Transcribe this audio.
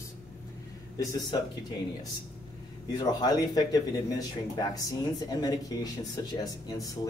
This is subcutaneous. These are highly effective in administering vaccines and medications such as insulin.